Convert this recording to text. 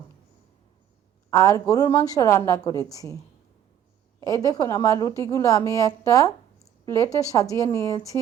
আর গরুর মাংস রান্না করেছি। এই দেখুন, আমার রুটিগুলো আমি একটা প্লেটে সাজিয়ে নিয়েছি।